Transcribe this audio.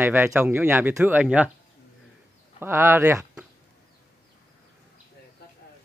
Này về trồng những nhà biệt thự anh nhá. Quá đẹp.